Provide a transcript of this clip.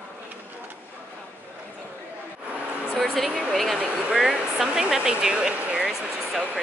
So we're sitting here waiting on the Uber. Something that they do in Paris, which is so crazy.